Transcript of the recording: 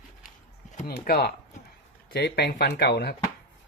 นี่ก็ ใช้แปรงฟันเก่านะครับ